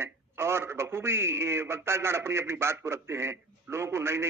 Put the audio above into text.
और बखूबी वक्तागण अपनी अपनी बात को रखते हैं, लोगों को नई नई।